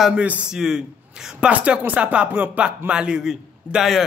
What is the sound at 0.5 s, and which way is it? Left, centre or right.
Speech, centre.